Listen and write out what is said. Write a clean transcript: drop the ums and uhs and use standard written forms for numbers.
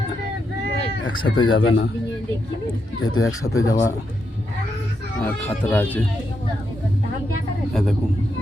একসাথে যাবে না, যেহেতু একসাথে যাওয়া খাতরা আছে। দেখুন।